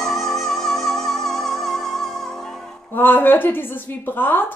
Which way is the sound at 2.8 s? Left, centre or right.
Left.